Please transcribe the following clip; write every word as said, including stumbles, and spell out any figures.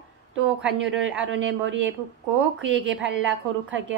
또 관유를 아론의 머리에 붓고 그에게 발라 거룩하게.